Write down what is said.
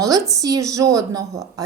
Молодці, жодного. А